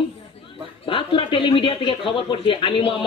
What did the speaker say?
Bhatura Telemedia থেকে খবর পড়ছি আমি মোহাম্মদ।